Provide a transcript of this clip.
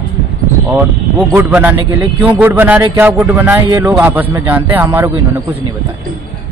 और वो गुट बनाने के लिए क्यों गुट बना रहे, क्या गुट बनाए, ये लोग आपस में जानते हैं, हमारे को इन्होंने कुछ नहीं बताया।